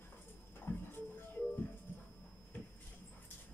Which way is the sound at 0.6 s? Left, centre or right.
Left.